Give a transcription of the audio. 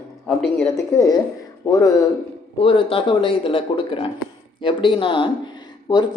அப்படிங்கிறதுக்கு ஒரு தகவலை இதில் கொடுக்குறேன். எப்படின்னா,